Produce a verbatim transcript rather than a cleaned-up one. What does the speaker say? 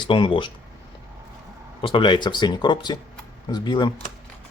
Stone Wash. Поставляється в синій коробці з білим.